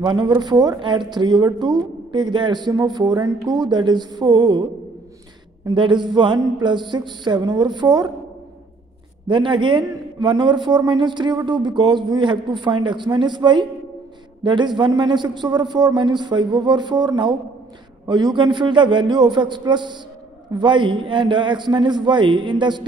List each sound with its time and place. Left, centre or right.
0.0 s speech: centre
5.7 s speech: centre
9.3 s speech: right